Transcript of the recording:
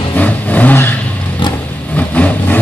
(no speech)